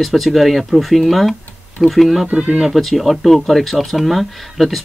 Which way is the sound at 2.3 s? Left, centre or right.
Right.